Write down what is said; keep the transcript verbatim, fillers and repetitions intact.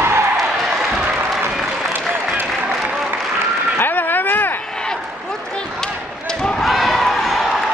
早め早め。